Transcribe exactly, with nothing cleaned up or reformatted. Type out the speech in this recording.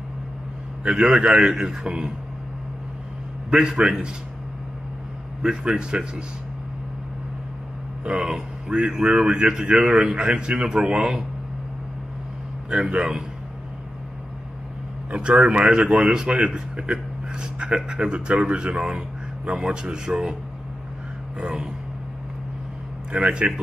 And the other guy is from Big Springs, Big Springs, Texas. Uh, we, we we get together, and I hadn't seen them for a while. And um, I'm sorry my eyes are going this way. I have the television on, and I'm watching the show. Um, and I can't.